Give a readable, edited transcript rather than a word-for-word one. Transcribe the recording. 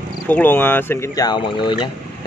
Phúc luôn xin kính chào mọi người nhé.